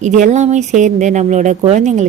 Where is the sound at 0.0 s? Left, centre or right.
Right.